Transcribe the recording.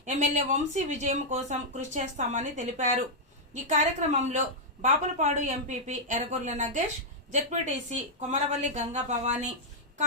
MLA Vamsi విజయం కోసం కృషి చేస్తామని తెలిపారు. ఈ కార్యక్రమంలో బాపులపాడు ఎంపీపీ ఎర్రగొర్ల నగేష్, జెడ్పీటీసీ కొమరవల్లి గంగా భవానీ,